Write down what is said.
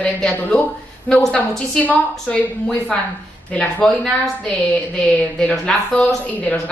A tu look. Me gusta muchísimo, soy muy fan de las boinas, de los lazos y de los